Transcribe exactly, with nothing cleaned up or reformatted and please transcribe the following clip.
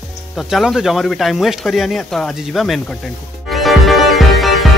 ତ ଚାଲନ୍ତୁ, ଜମାରୁ ବି ଟାଇମ୍ ୱେଷ୍ଟ କରିବାନି, ତ ଆଜି ଯିବା ମେନ୍ କଣ୍ଟେଣ୍ଟକୁ।